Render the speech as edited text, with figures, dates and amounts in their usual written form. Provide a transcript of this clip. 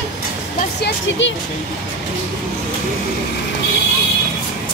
लस्सी अच्छी थी।